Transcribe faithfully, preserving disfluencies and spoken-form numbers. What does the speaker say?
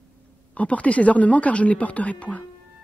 Emportez ces ornements car je ne les porterai point.